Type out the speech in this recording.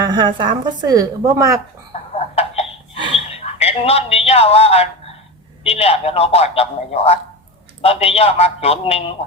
53 บ่ซื้อ บ่มัก เห็นนนทิยาว่าอันที่แรกเนี่ยหลวงพ่อจำได้อยู่อะ นนทิยามัก 01